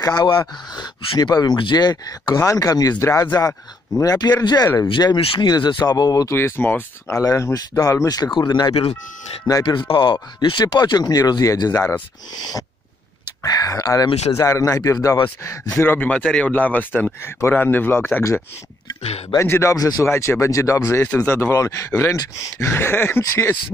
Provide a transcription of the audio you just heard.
Już nie powiem gdzie, kochanka mnie zdradza, no ja pierdzielę, wziąłem już linę ze sobą, bo tu jest most, ale myślę, kurde, najpierw, o, jeszcze pociąg mnie rozjedzie zaraz. Ale myślę, zaraz najpierw do was zrobię materiał dla was, ten poranny vlog, także będzie dobrze, słuchajcie, będzie dobrze, jestem zadowolony. Wręcz jest.